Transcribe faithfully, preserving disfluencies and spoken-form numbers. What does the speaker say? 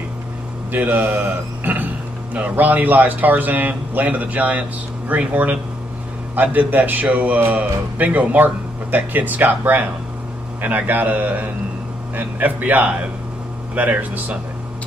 Did uh, uh, Ron Eli's Tarzan, Land of the Giants, Green Hornet. I did that show uh, Bingo Martin with that kid Scott Brown, and I got a and, and F B I that airs this Sunday.